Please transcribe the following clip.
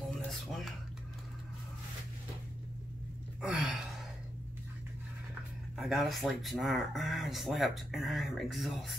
On this one. I gotta sleep tonight. I haven't slept and I am exhausted.